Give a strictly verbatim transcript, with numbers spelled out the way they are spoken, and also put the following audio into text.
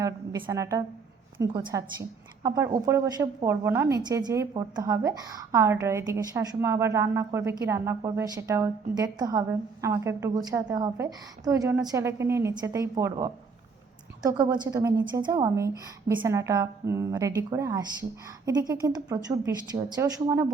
বিছানাটা গোছাচ্ছি। আবার উপরে বসে পড়বো না, নিচে যেয়েই পড়তে হবে। আর এদিকে শাশুমা আবার রান্না করবে, কি রান্না করবে সেটাও দেখতে হবে, আমাকে একটু গুছাতে হবে। তো ওই জন্য ছেলেকে নিয়ে নিচেতেই পড়বো। তোকে বলছি তুমি নিচে যাও, আমি বিছানাটা রেডি করে আসি। এদিকে কিন্তু প্রচুর বৃষ্টি হচ্ছে। ও সমানে।